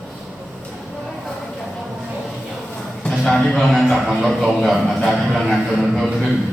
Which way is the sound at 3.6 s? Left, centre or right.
Centre.